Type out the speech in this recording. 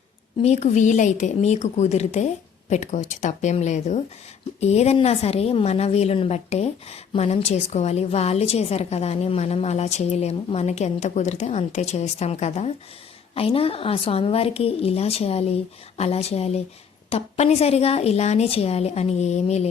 మీకు వీలైతే, మీకు కుదిరితే పెట్టుకోవచ్చు, తప్పేం లేదు. ఏదన్నా సరే మన వీలుని బట్టే మనం చేసుకోవాలి. వాళ్ళు చేశారు కదా అని మనం అలా చేయలేము. మనకి ఎంత కుదిరితే అంతే చేస్తాం కదా. అయినా ఆ స్వామివారికి ఇలా చేయాలి, అలా చేయాలి, తప్పనిసరిగా ఇలానే చేయాలి అని ఏమీ లేదు.